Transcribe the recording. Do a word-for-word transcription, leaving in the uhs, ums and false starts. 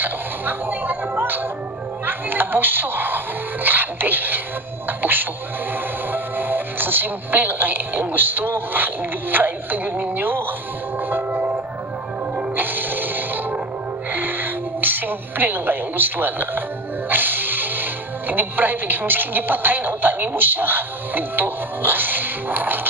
Abuso. Grabe. Abuso. Sa simple lang ay yung gusto. Deprive pa yun ninyo. Simple lang kayong gusto na. Deprive, miski gipatay na unta nimo siya. Dito.